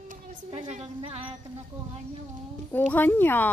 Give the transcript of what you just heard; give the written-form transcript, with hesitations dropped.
Talagang nakuha niya, oh. Kuha niya.